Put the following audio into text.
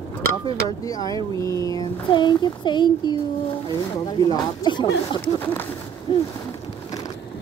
Happy birthday, Irene! Thank you, thank you. Ayun, bilat.